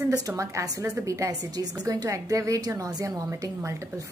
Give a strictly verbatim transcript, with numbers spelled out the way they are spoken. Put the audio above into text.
In the stomach as well as the beta H C G is going to aggravate your nausea and vomiting multiple.